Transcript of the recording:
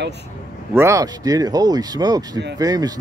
Roush did it. Holy smokes, the famous